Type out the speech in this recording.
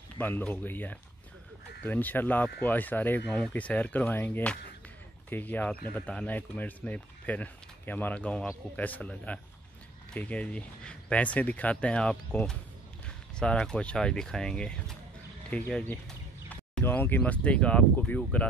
बंद हो गई है। तो इंशाल्लाह आपको आज सारे गाँव की सैर करवाएंगे, ठीक है। आपने बताना है कमेंट्स में फिर कि हमारा गांव आपको कैसा लगा, ठीक है जी। पैसे दिखाते हैं आपको, सारा कुछ आज दिखाएंगे, ठीक है जी। गांव की मस्ती का आपको व्यू करा।